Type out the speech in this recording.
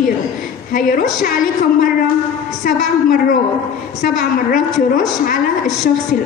هيرش عليه كم مرة؟ 7 مرات. 7 مرات يرش على الشخص.